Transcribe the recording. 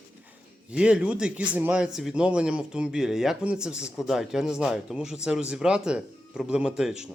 Є люди, які займаються відновленням автомобіля. Як вони це все складають, я не знаю, тому що це розібрати проблематично.